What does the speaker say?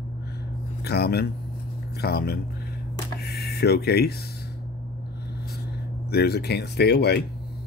Common, common, showcase. There's a Can't Stay Away.